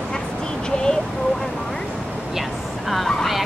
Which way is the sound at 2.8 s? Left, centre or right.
Centre.